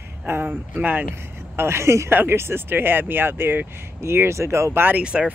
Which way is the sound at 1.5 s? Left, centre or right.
Right.